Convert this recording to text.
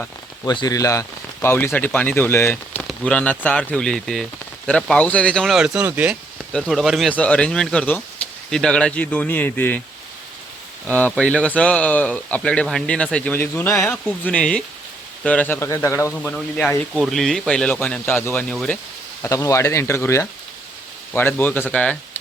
वशिरीला पावलीसाठी पाणी ठेवलं आहे, गुरांना चार ठेवली इथे. जरा पाऊस आहे त्याच्यामुळे अडचण होते, तर थोडंफार मी असं अरेंजमेंट करतो. ही दगडाची दोन्ही आहे इथे. पहिलं कसं आपल्याकडे भांडी नसायची, म्हणजे जुनं आहे हा, खूप जुनी आहे ही. तर अशा प्रकारे दगडापासून बनवलेली आहे, कोरलेली पहिल्या लोकांनी, आमच्या आजोबांनी वगैरे. आता आपण वाड्यात एंटर करूया. वाड्यात बघ कसं काय आहे.